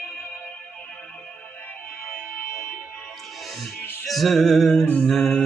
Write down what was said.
Je ne.